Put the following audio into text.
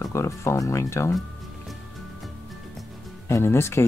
So go to phone ringtone. And in this case,